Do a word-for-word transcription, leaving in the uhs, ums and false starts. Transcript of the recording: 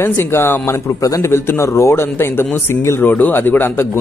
Friends, ఇంకా మనం ఇప్పుడు ప్రజెంట్ వెళ్తున్న రోడ్ అంతా ఇంతకుముందు సింగిల్ రోడ్డు, అది కూడా అంతా.